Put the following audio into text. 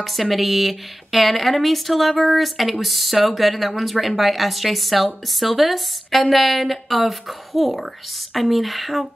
Proximity and enemies to lovers, and it was so good, and that one's written by S.J. Silvis. And then, of course, I mean, how